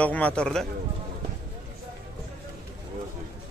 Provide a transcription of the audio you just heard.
Yo'q motorda.